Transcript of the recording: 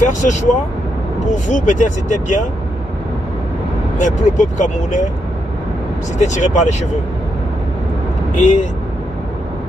Faire ce choix, pour vous, peut-être c'était bien, mais pour le peuple camerounais, c'était tiré par les cheveux. Et